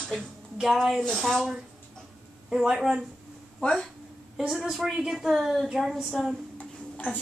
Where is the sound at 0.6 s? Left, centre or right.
Centre.